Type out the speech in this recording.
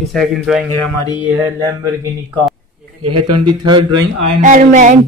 Second drawing है हमारी, ये है लैम्बोर्गिनी का। ये है 23rd drawing iron Man.